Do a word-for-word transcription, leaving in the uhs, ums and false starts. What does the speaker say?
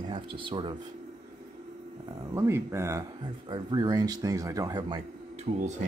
Have to sort of, uh, let me, uh, I've, I've rearranged things and I don't have my tools handy.